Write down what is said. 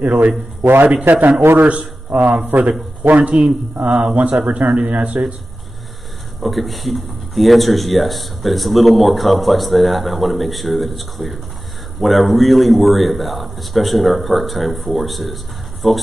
Italy. Will I be kept on orders for the quarantine once I've returned to the United States? Okay, the answer is yes, but it's a little more complex than that, and I want to make sure that it's clear. What I really worry about, especially in our part-time force, is folks